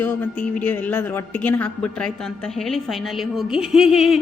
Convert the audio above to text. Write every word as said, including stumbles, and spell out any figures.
ಮತ್ತು ಈ ವಿಡಿಯೋ ಎಲ್ಲಾದ್ರೂ ಒಟ್ಟಿಗೆನ ಹಾಕ್ಬಿಟ್ರಾಯ್ತು ಅಂತ ಹೇಳಿ ಫೈನಲಿ ಹೋಗಿ.